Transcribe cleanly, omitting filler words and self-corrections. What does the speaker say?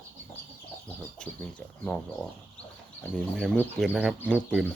นะครับ ชุดนี้ก็น้องก็ออก อันนี้แม่มือปืนนะครับ มือปืน